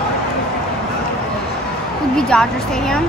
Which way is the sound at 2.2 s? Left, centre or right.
Centre.